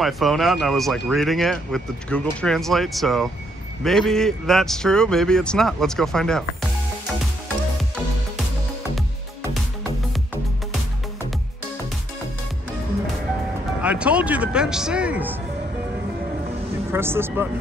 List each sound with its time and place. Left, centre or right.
0.0 s speech: centre
13.8 s speech: centre
16.9 s speech: centre